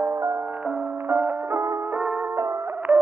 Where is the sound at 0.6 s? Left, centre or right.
Right.